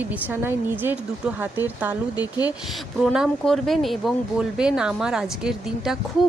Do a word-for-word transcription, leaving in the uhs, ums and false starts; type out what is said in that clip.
বিছানায় নিজের দুটো হাতের তালু দেখে প্রণাম করবেন এবং বলবেন, আমার আজকের দিনটা খুব।